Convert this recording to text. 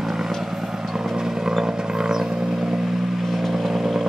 (no speech)